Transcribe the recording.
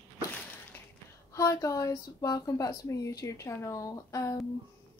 Hi guys, welcome back to my YouTube channel.